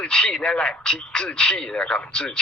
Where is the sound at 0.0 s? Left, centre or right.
Centre.